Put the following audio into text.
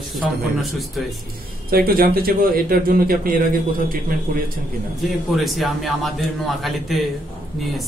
সম্পূর্ণ সুস্থ হয়েছি। স্যার, একটু জানতে চাইবো, এটার জন্য কি আপনি এর আগে কোথাও ট্রিটমেন্ট করিয়েছেন কিনা? যে করেছি, আমি আমাদের নোয়াখালীতে নিয়ে।